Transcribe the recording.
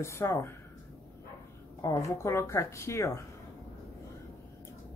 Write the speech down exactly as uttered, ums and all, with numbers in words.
Pessoal, ó, vou colocar aqui, ó.